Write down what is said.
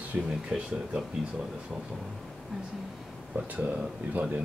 Swim and catch the guppies or the small small one. I see. But if not, then.